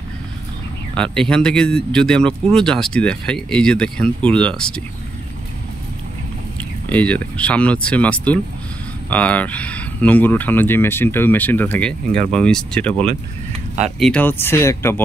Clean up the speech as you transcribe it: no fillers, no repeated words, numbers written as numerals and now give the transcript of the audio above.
আর এখান থেকে যদি আমরা পুরো জাহাজটি দেখাই, এই যে দেখেন পুরো জাহাজটি, এই যে দেখেন সামনে হচ্ছে মাস্তুল, আর নোঙ্গর উঠানোর যে মেশিনটা, ওই মেশিনটা থাকে, হ্যাঙ্গার বা উইঞ্চ যেটা বলেন। আর এটা হচ্ছে একটা